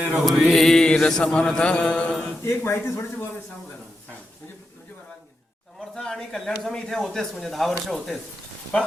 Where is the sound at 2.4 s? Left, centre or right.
Left.